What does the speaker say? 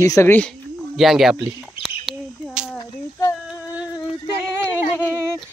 ही सगळी गँग आहे आपली.